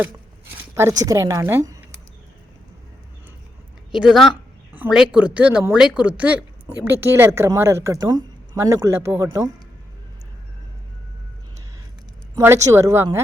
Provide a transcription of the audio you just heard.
பறிச்சுக்கிறேன் நான். இதுதான் முளைக்குருத்து. அந்த முளைக்குருத்து இப்படி கீழே இருக்கிற மாதிரி இருக்கட்டும், மண்ணுக்குள்ளே போகட்டும், முளைச்சி வருவாங்க.